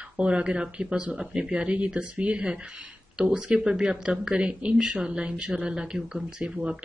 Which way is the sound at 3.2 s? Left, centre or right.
Centre.